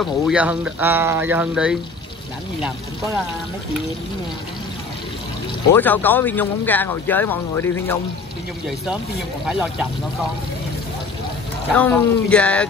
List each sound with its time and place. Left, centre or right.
0.0 s speech: centre
5.7 s speech: centre
9.5 s speech: centre
11.7 s speech: centre